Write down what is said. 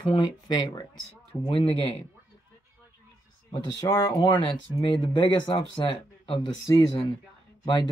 Point favorites to win the game. But the Charlotte Hornets made the biggest upset of the season by